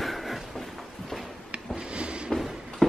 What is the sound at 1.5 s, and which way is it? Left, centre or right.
Rub, right.